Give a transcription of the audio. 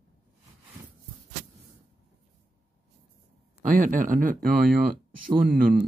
Ajatella, nyt on jo sunnuntai.